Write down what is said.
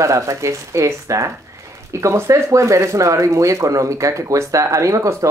Barata, que es esta. Y como ustedes pueden ver, es una Barbie muy económica que cuesta, a mí me costó